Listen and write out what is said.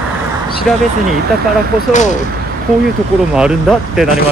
調べずにいたからこそ、こういうところもあるんだってなりま。